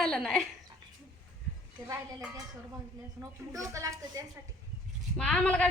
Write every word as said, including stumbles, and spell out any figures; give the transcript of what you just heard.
झालं नाही. ते राहिलेल्या गॅसवर भाजले. डोकं लागतं त्यासाठी. मग आम्हाला काय?